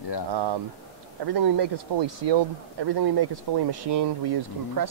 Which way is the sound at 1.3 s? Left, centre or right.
Right.